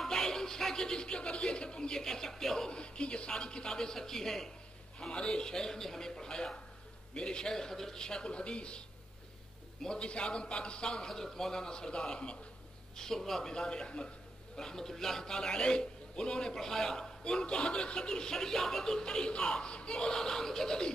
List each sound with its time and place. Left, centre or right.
0.0 s a sound: centre
2.8 s a man's voice: left
5.1 s a man's voice: left
9.8 s a man's voice: left
12.9 s a man's voice: centre